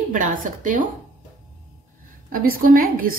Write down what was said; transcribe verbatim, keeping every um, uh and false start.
बढ़ा सकते हो। अब इसको मैं घिस।